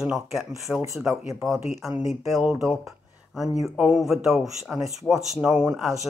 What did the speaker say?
Are not getting filtered out your body and they build up and you overdose, and it's what's known as